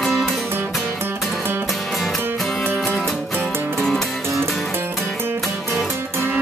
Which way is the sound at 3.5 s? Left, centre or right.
Right.